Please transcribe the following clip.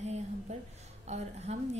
है यहाँ पर। और हम।